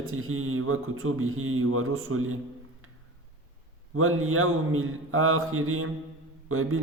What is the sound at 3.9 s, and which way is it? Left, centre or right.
Mantra, right.